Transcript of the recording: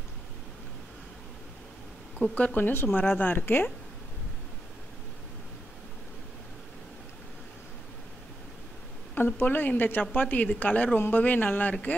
Cooker கொஞ்சம் சுமாராக தான் இருக்குது. அதுபோல் இந்த சப்பாத்தி இது கலர் ரொம்பவே நல்லா இருக்குது.